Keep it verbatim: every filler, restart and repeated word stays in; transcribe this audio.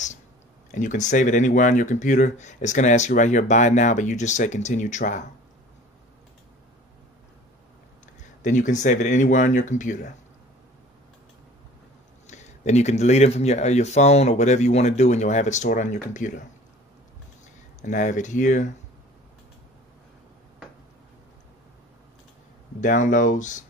And you can save it anywhere on your computer. It's gonna ask you right here, buy now, but you just say continue trial. Then you can save it anywhere on your computer. Then you can delete it from your, uh, your phone or whatever you wanna do, and you'll have it stored on your computer. And I have it here. Downloads.